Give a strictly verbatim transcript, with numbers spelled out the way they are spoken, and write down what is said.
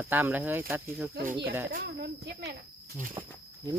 ต่ำเลยเฮ้ยตัดที่สูงๆก็ได้ นนเจ็บแม่น่ะ เห็น